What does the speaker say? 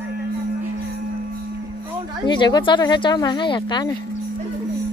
Như vậy có cháu rồi cho mà hai giặc cá này.